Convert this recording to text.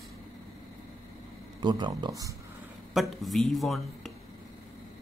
Don't round off. But we want